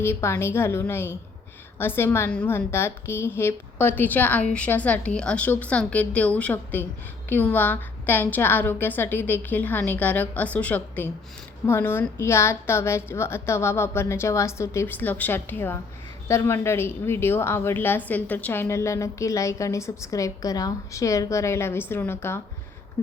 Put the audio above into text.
पाणी घालू नये. असे म्हणतात की हे पतीच्या आयुष्यासाठी अशुभ संकेत देऊ शकते किंवा त्यांच्या आरोग्यासाठी देखील हानिकारक असू शकते. म्हणून या तवा वापरण्याच्या वास्तू टिप्स लक्षात ठेवा. तर मंडळी, व्हिडिओ आवडला असेल तर चॅनलला नक्की लाईक आणि सबस्क्राईब करा, शेअर करायला विसरू नका.